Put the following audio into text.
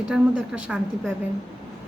সেটার মধ্যে একটা শান্তি পাবেন।